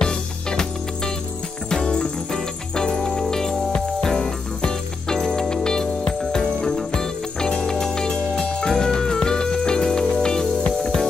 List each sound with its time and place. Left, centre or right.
0.0 s music: centre